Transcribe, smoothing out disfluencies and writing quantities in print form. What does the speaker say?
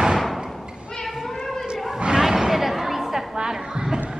And I needed a 3-step ladder.